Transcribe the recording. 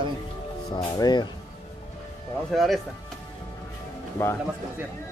Saber. Pero vamos a dar esta. Va. La más conocida.